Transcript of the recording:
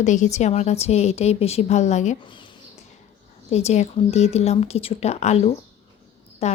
দেখেছি, আমার কাছে এটাই বেশি ভাল লাগে। এই যে এখন দিয়ে দিলাম কিছুটা আলু।